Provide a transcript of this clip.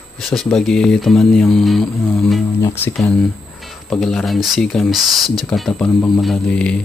Khusus bagi teman yang menyaksikan pagelaran SEA Games Jakarta Palembang melalui